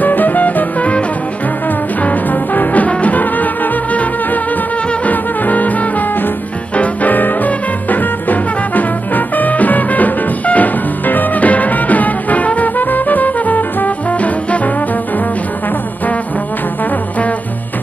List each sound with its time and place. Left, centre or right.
0.0 s music: left
2.0 s music: left
5.0 s music: left